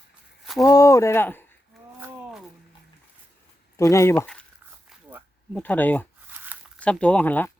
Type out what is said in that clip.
โอ้ ได้ละ ตัวใหญ่อยู่บ่ บ่เท่าใดวะ ซ้ำตัวว่างหันละ